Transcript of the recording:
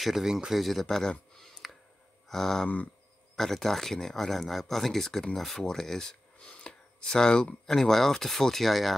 Should have included a better DAC in it. I don't know, but I think it's good enough for what it is. So anyway, after 48